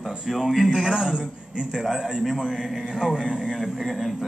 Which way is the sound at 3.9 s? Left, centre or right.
Centre.